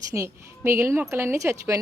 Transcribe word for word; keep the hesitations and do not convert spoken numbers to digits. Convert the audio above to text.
వచ్చినాయి. మిగిలిన మొక్కలన్నీ చచ్చిపోయినాయి.